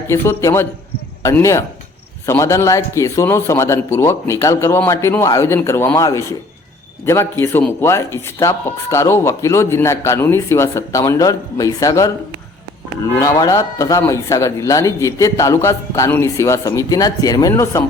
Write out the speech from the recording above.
કેસો તેમજ અન્ય સમાધાન લાયક કેસોનો સમાધાનપૂર્વક નિકાલ કરવા માટેનું આયોજન કરવામાં આવે છે. જેમાં કેસો મૂકવા ઈચ્છતા પક્ષકારો, વકીલો જિલ્લા કાનૂની સેવા સત્તામંડળ મહીસાગર, લુણાવાડા તથા મહીસાગર જિલ્લાની જે તે તાલુકા કાનૂની સેવા સમિતિના ચેરમેનનો સંપર્ક.